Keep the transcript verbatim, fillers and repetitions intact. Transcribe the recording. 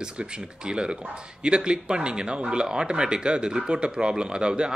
டிஸ்கிரிப்ஷனுக்கு கீழே இருக்கும். இதை கிளிக் பண்ணீங்கன்னா உங்களை ஆட்டோமேட்டிக்காக அது ரிப்போர்ட் ப்ராப்ளம், அதாவது.